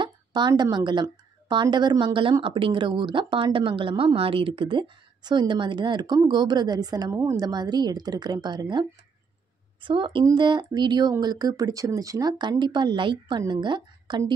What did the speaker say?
பாண்டமங்கலம், பாண்டவர் மங்கலம் அப்படிங்கிற ஊர் தான் பாண்டமங்கலமாக மாறி இருக்குது. ஸோ இந்த மாதிரி தான் இருக்கும். கோபுர தரிசனமும் இந்த மாதிரி எடுத்திருக்கிறேன் பாருங்கள். ஸோ இந்த வீடியோ உங்களுக்கு பிடிச்சிருந்துச்சுன்னா கண்டிப்பாக லைக் பண்ணுங்கள். கண்டிப்பாக.